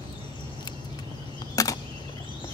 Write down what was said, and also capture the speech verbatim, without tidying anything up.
(no speech)